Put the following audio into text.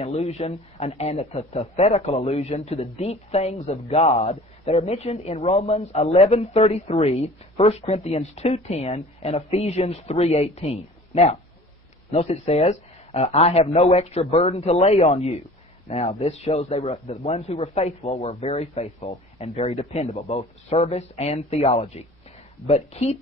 Allusion, an antithetical allusion to the deep things of God that are mentioned in Romans 11:33, 1 Corinthians 2:10, and Ephesians 3:18. Now, notice it says, I have no extra burden to lay on you. Now, this shows the ones who were faithful were very faithful and very dependable, both service and theology. But keep